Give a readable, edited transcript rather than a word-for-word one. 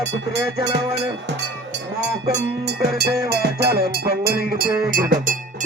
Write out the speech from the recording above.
कुत्र्याच्या नावानं मोकम करते वाचालम पंगुलिंगते गिरदम.